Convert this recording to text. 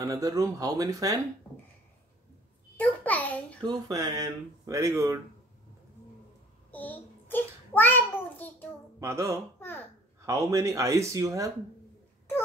Another room, how many fan? Two fan. Two fan. Very good. Why two? Madhav, how many eyes you have? Two.